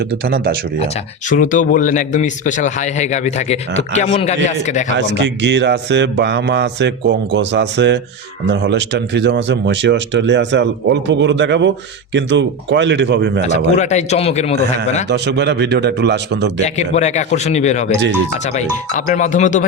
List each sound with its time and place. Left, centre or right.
0.3 s speech: right
1.3 s a man's voice: left
4.9 s speech: right
13.5 s a man's voice: left
15.1 s speech: right
16.6 s a man's voice: left